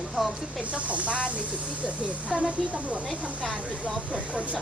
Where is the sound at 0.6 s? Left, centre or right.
Right.